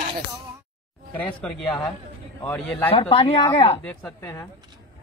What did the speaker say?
Crash कर गया है और ये लाइव पानी आ गया, देख सकते हैं।